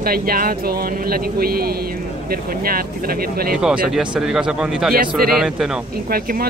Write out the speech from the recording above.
Sbagliato, nulla di cui vergognarti, tra virgolette. Di cosa? Di essere di CasaPound Italia? Assolutamente no. In qualche modo.